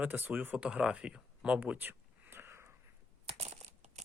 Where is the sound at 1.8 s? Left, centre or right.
Right.